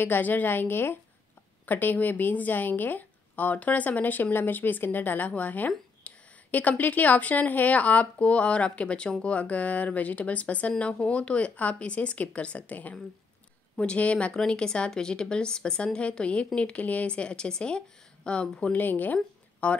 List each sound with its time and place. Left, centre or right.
0.0 s a woman's voice: left
1.7 s a woman's voice: left
18.8 s speech: left